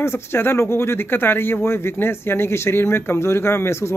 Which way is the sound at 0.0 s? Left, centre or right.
Left.